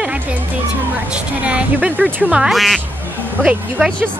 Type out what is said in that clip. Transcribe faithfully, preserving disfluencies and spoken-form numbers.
I've been through too much today. You've been through too much? Okay, you guys just